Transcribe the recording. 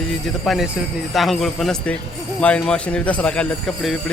जिथं पाणी होत नाही तिथं आंघोळ पण असते. माळीन मावशीने दसरा काढल्यात कपडे बिपडे.